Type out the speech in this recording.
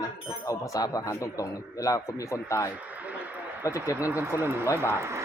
นะเอาภาษาทหารตรงๆนะเวลามีคนตาย เราจะเก็บเงินกันคนละ100 บาท